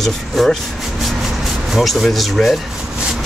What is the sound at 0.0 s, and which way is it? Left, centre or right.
Speech, centre.